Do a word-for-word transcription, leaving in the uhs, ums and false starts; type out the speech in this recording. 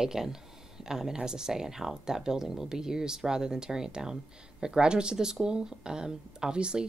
Taken um, and has a say in how that building will be used rather than tearing it down. They're graduates of the school, um, obviously.